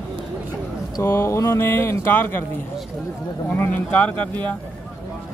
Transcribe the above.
तो उन्होंने इनकार कर दिया।